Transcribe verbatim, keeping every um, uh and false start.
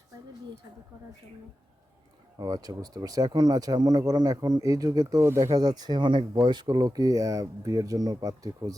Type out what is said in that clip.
পাইলে বিয়ে শাদী করার জন্য। ও আচ্ছা, বুঝতে পারছি। এখন আচ্ছা, মনে করেন এখন এই যুগে তো দেখা যাচ্ছে অনেক বয়স্ক লোকই আহ, বিয়ের জন্য পাত্রী খোঁজে।